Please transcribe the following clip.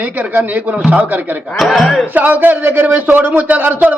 నీకెరక, నీ గుణం షావుకారి కెరక. షావుకారి దగ్గర పోయి సోడు ముత్యాలు అరసోడు.